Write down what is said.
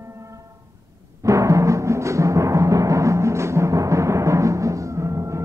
(no speech)